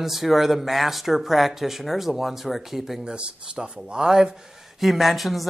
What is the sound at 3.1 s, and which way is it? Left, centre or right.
Speech, centre.